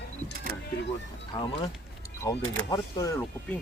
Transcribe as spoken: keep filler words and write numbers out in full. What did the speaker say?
자, 그리고 다음은 가운데 이제 화롯대를 놓고 삥.